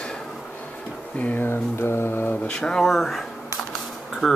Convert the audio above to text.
And the shower.